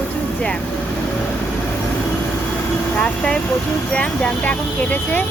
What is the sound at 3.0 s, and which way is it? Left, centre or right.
Speech, centre.